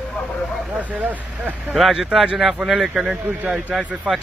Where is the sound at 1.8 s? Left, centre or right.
Centre.